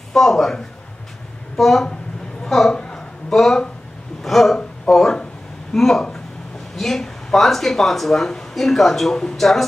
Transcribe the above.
प वर्ग, प, फ, ब, भ और म, ये पांच के पांच वर्ण, इनका जो उच्चारण।